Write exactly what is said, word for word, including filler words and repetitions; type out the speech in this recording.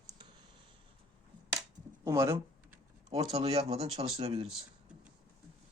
Umarım ortalığı yakmadan çalıştırabiliriz.